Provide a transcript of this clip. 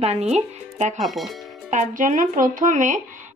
বানিয়ে দেখাবো। তার জন্য প্রথমে